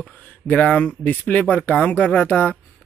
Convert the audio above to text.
ग्राम display पर काम कर रहा था।